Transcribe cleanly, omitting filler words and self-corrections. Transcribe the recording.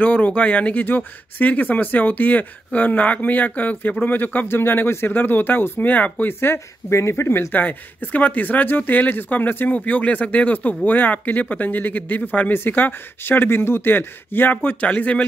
रोगा यानी कि जो सिर की समस्या होती है, नाक में या फेफड़ों में जो कफ जम जाने को सिर दर्द होता है, उसमें आपको इससे बेनिफिट मिलता है। इसके बाद तीसरा जो तेल है जिसको आप नशे में उपयोग ले सकते हैं दोस्तों, वो है आपके लिए पतंजलि की दिव्य फार्मेसी का षडबिंदु तेल। ये आपको 40 ml।